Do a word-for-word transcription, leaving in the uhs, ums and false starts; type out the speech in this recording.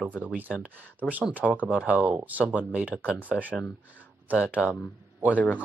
Over the weekend. There was some talk about how someone made a confession that, um, or they were.